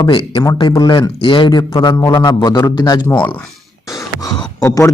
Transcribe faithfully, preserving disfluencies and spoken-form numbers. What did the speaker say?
হবে, এমনটাই বললেন এআইইউডিএফ প্রধান মৌলানা বদরুদ্দিন আজমল। অপর।